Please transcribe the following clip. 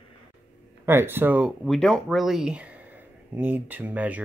Alright, so we don't really need to measure.